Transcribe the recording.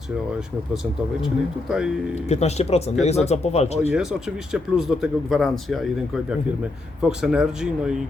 8%, czyli tutaj 15%, no jest o co powalczyć. O, jest oczywiście, plus do tego gwarancja i rękojmia firmy Fox Energy, no i